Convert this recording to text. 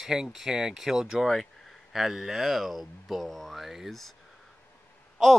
Tin Can Killjoy. Hello, boys. All